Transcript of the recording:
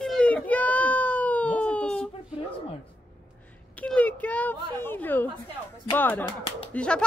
Que legal! Nossa, ele tá super preso, Marcos. Que legal, filho! Bora! A gente vai pra